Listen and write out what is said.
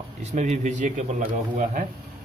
इसमें भी VGA cable लगा हुआ है।